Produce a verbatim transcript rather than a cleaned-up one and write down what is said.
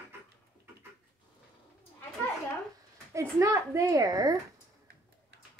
I got some. It's not there.